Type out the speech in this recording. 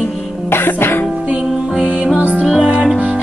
Something we must learn.